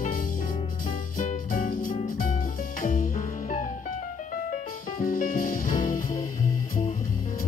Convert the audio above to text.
(no speech)